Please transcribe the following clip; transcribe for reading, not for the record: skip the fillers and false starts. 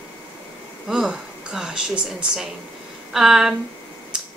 Oh gosh, she's insane.